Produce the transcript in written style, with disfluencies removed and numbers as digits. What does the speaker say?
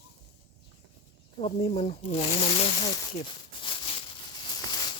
รอบนี้มันหวงมันไม่ให้เก็บ